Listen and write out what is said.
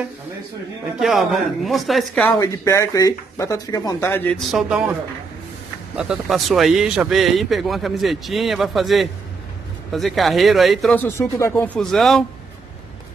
Tá meio sujinho. Aqui, ó, vamos mostrar esse carro aí de perto aí. Batata fica à vontade aí, só dar uma... Batata passou aí, já veio aí, pegou uma camisetinha, vai fazer carreiro aí, trouxe o suco da confusão.